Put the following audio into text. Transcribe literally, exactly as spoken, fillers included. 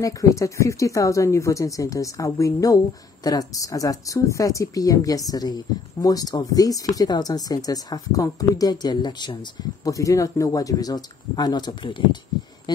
I N E C created fifty thousand new voting centers, and we know that at, as at two thirty p m yesterday, most of these fifty thousand centers have concluded the elections, but we do not know why the results are not uploaded.